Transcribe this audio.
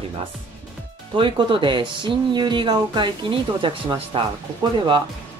ります。ということで、新百合ヶ丘駅に到着しました。ここでは